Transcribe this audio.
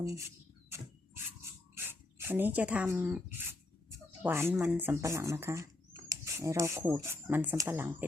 วันนี้จะทำ หวานมันสำปะหลังนะคะ เราขูดมันสำปะหลังเป็น